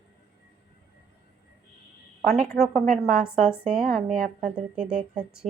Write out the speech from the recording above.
অনেক রকমের মাছ আছে, আমি আপনাদেরকে দেখাচ্ছি।